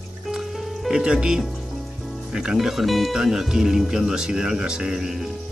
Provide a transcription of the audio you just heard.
Este aquí, el cangrejo ermitaño, aquí limpiando así de algas el